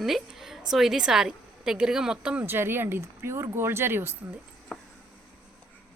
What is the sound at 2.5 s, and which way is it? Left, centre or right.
Speech, right.